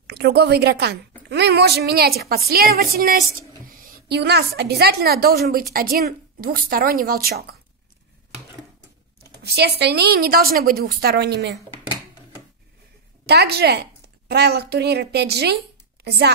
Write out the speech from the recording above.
другого игрока. Мы можем менять их последовательность, и у нас обязательно должен быть один двухсторонний волчок. Все остальные не должны быть двухсторонними. Также в правилах турнира 5G за